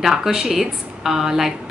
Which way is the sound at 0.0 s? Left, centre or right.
Centre.